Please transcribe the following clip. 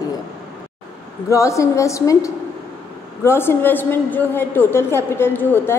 Gross investment जो है, total capital जो होता है।